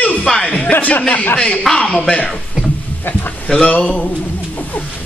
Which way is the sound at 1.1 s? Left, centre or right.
Left.